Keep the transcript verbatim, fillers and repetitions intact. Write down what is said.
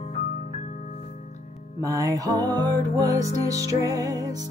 My heart was distressed.